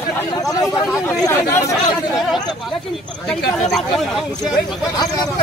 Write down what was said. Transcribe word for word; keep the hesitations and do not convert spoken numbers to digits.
लेकिन तरीका से बात करो।